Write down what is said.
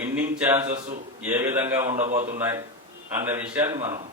Winning chances ఏ విధంగా ఉండబోతున్నాయి అన్న విషయాన్ని మనం.